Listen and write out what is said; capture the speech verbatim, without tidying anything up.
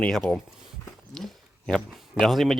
นี่ครับผม นี่ครับ เดี๋ยวเขาสิมา